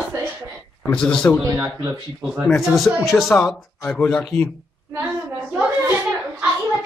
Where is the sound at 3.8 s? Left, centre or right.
Centre.